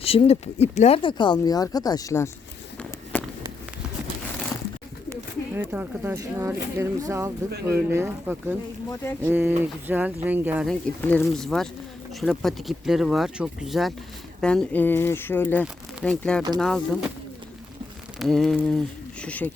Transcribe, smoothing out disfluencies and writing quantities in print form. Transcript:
Şimdi ipler de kalmıyor arkadaşlar. Evet arkadaşlar, iplerimizi aldık böyle bakın. Güzel rengarenk iplerimiz var. Şöyle patik ipleri var, çok güzel. Ben şöyle renklerden aldım. Şu şekilde.